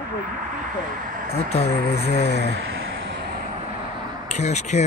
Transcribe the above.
I thought it was Cache.